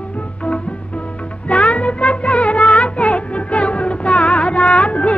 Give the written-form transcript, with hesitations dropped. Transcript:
चांद का चेहरा देख के उनका रात भी।